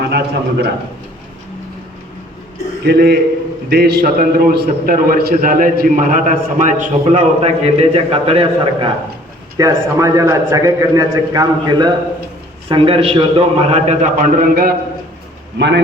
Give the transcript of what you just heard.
मानाचा मुजरा. गेले देश स्वतंत्र होऊन 70 वर्ष झालं, जी मराठा समाज झोपला होता गेंड्याच्या कातड्यासारखा, त्या समाजाला जागा करण्याचं काम केलं. संघर्ष होतो मराठ्याचा पांडुरंग. माननीय.